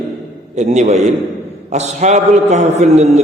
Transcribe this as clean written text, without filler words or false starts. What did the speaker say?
എന്നിവയിൽ അസ്ഹാബുൽ കഹഫിൽ നിന്ന്